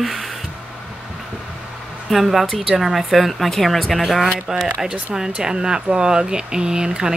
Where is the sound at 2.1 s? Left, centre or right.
Centre.